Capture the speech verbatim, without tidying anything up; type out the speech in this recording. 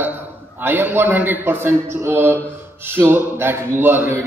I am one hundred percent uh, sure that you are ready.